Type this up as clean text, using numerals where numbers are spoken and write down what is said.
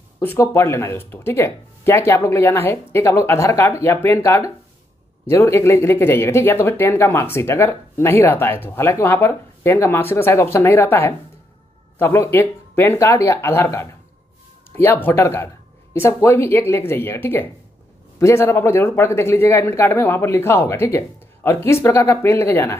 उसको पढ़ लेना है दोस्तों, ठीक है। क्या क्या आप लोग ले जाना है, एक आप लोग आधार कार्ड या पैन कार्ड जरूर एक लेके जाइएगा, ठीक है। या तो फिर 10 का मार्कशीट अगर नहीं रहता है तो, हालांकि वहाँ पर 10 का मार्कशीट का शायद ऑप्शन नहीं रहता है, तो आप लोग एक पैन कार्ड या आधार कार्ड या वोटर कार्ड, ये सब कोई भी एक लेके जाइएगा, ठीक है। पीछे सर आप लोग जरूर पढ़ के देख लीजिएगा एडमिट कार्ड में, वहाँ पर लिखा होगा, ठीक है। और किस प्रकार का पेन लेके जाना है।